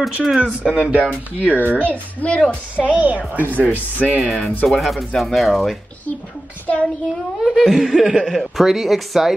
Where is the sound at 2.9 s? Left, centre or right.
Right.